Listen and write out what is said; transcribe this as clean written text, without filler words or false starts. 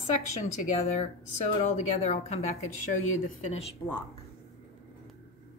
Section together, sew it all together. I'll come back and show you the finished block.